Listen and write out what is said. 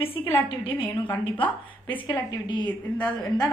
Physical activity வேணும் கண்டிப்பாக. Physical activity இருந்தால்.